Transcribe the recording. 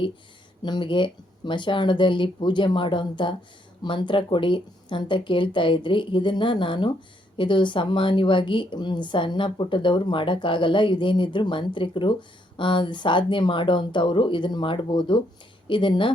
ನಮಗೆ ಮಶಾಣದಲ್ಲಿ ಪೂಜೆ ಮಾಡೋವಂಥ ಮಂತ್ರ ಕೊಡಿ ಅಂತ ಕೇಳ್ತಾ ಇದ್ರಿ. ಇದನ್ನು ನಾನು ಇದು ಸಾಮಾನ್ಯವಾಗಿ ಸಣ್ಣ ಪುಟ್ಟದವ್ರು ಮಾಡೋಕ್ಕಾಗಲ್ಲ. ಇದೇನಿದ್ರು ಮಂತ್ರಿಕರು, ಸಾಧನೆ ಮಾಡೋ ಅಂಥವ್ರು ಇದನ್ನು ಮಾಡ್ಬೋದು. ಇದನ್ನು.